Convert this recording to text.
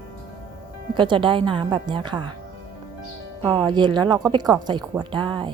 ก็จะได้น้ำแบบนี้ค่ะ พอเย็นแล้วเราก็ไปกรอกใส่ขวดได้